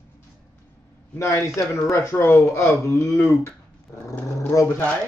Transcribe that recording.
97 retro of Luc Robitaille.